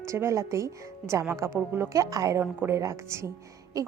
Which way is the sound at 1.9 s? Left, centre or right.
Right.